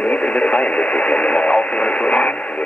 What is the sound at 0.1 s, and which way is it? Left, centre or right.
Radio, left.